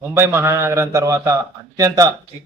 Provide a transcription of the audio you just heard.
ముంబై మహానగరం తర్వాత అత్యంత